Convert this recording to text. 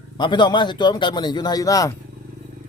มาพี่น้องมา จะจอยนำกันมื้อนี้ อยู่ไฮ่อยู่นา